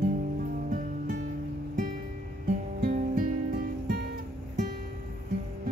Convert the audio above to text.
(no speech)